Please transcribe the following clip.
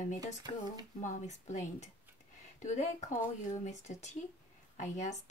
Middle school, Mom explained. Do they call you Mr. T? I asked.